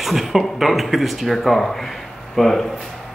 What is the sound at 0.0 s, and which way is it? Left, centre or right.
Speech, centre.